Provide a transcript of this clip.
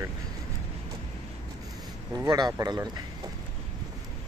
ఎవ్వడు ఆపడలను.